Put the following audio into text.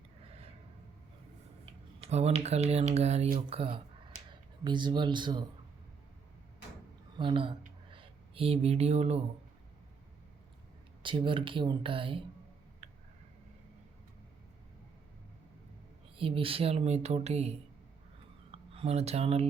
పవన్ కళ్యాణ్ గారి యొక్క విజువల్స్ మన ఈ వీడియోలో చివరికి ఉంటాయి. ఈ విషయాలు మీతోటి మన ఛానల్.